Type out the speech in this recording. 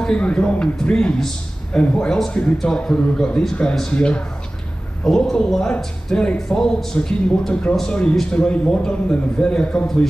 Grand Prix, and what else could we talk when we've got these guys here? A local lad, Derek Faulds, a keen motocrosser. He used to ride modern and a very accomplished